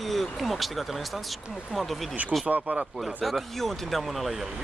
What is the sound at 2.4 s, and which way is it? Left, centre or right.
Speech, right.